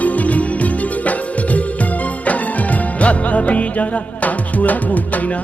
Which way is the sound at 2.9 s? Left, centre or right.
Left.